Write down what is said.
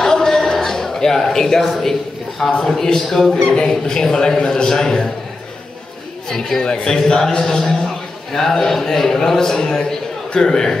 Oké. Ja, ik dacht, ik ga voor het eerst koken. Ik denk, ik begin gewoon lekker met lasagne. Vind ik heel lekker. Vegetarisch lasagne? Nou, nee, maar wel met een keurmerk.